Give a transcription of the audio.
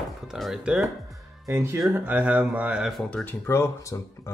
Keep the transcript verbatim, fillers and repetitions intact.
Put that right there. And here I have my iPhone thirteen Pro. It's in